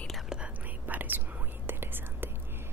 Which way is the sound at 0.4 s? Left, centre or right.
Right.